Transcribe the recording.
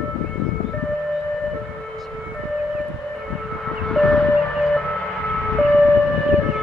(no speech)